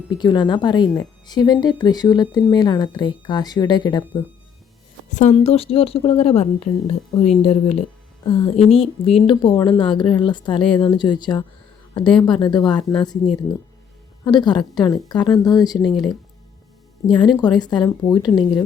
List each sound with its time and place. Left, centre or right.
0.2 s a woman's voice: centre
5.0 s a woman's voice: left
12.8 s speech: centre
14.3 s a woman's voice: centre
15.8 s speech: centre
17.1 s a woman's voice: centre